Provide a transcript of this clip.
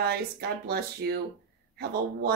Guys, God bless you. Have a wonderful